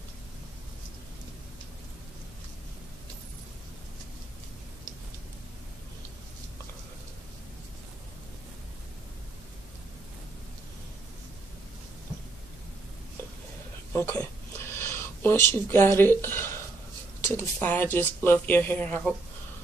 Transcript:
Okay. Once you've got it to the side, just fluff your hair out.